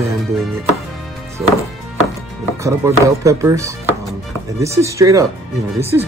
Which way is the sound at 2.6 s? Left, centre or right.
Centre.